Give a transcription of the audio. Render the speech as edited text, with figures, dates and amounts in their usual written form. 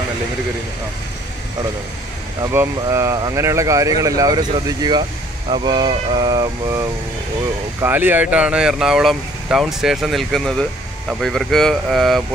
അല്ലെങ്കിൽ കയറി അവിടെ. അപ്പം അങ്ങനെയുള്ള കാര്യങ്ങൾ എല്ലാവരും ശ്രദ്ധിക്കുക. അപ്പോൾ കാലിയായിട്ടാണ് എറണാകുളം ടൗൺ സ്റ്റേഷൻ നിൽക്കുന്നത്. അപ്പോൾ ഇവർക്ക്.